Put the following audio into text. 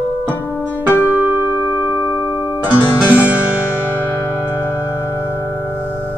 (no speech)